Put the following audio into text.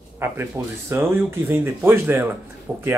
A preposição e o que vem depois dela, porque